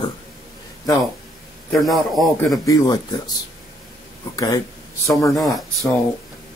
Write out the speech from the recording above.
Now, they're not all going to be like this, okay? Some are not. So